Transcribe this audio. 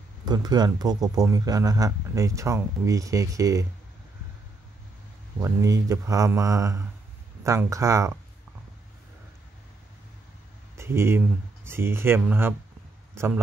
เพื่อนๆพบกับผมอีกแล้วนะฮะในช่อง VKK วันนี้จะพามา ตั้งค่า ทีมสีเข้มนะครับ สำหรับ